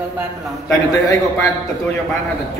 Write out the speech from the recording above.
បានប្រឡង តែនិទ្ទេសអីក៏ប៉ាទទួលយកបានហើយតែ។